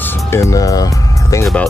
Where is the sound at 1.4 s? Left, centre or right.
Centre.